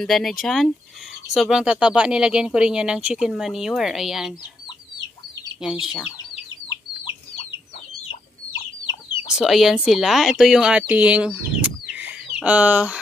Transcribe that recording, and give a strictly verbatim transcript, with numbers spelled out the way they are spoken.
Na dyan. Sobrang tataba. Nilagyan ko rin yan ng chicken manure. Ayan. Yan siya. So, ayan sila. Ito yung ating uh,